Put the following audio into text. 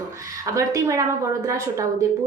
આ ભરતી મેળામાં વડોદરા, છોટાઉદેપુર.